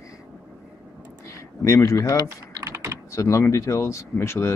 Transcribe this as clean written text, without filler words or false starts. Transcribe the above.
And the image we have, certain login details, make sure the